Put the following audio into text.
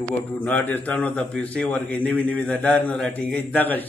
ګوټو نو ارټسټانو ته پیسې ورکوي، نوي نوي د لارې نه راټینګوي دغه.